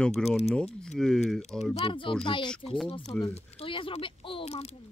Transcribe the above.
Winogronowy albo Bardzo oddaję tym porzeczkowy. sposobem. To ja zrobię. O, mam pomysł.